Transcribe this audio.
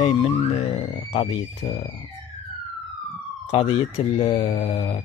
دائما قضية.